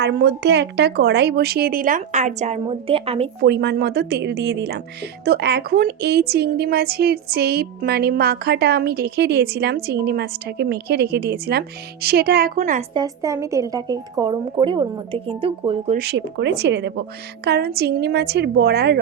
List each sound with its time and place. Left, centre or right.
0.0 s a woman's voice: right
3.4 s a woman's voice: right
12.9 s a woman's voice: centre
16.0 s a woman's voice: right